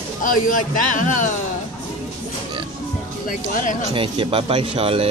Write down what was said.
Oh, you like that, huh? Yeah. You like water, huh? Okay, bye bye, Charlotte.